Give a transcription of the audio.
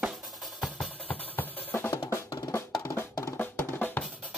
(no speech)